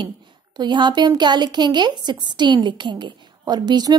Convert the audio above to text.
तो यहाँ पे हम क्या लिखेंगे, 16 लिखेंगे और बीच में।